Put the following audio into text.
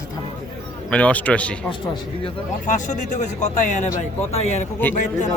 মানে 88। 88। 500 দিতে কইছে, কথা এনে ভাই, কথা এনে কোন ভাই।